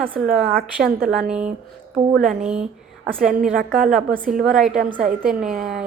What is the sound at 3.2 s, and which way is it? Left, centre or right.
A woman's voice, centre.